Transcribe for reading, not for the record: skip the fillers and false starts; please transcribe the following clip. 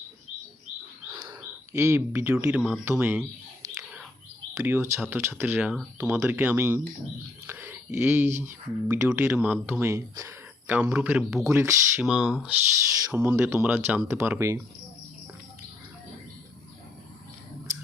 এই ভিডিওটির মাধ্যমে প্রিয় ছাত্রছাত্রীরা, তোমাদেরকে আমি এই ভিডিওটির মাধ্যমে কামরূপের ভৌগোলিক সীমা সম্বন্ধে তোমরা জানতে পারবে।